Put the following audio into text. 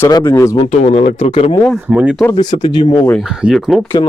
Всередині змонтоване електрокермо, монітор 10-дюймовий, є кнопки.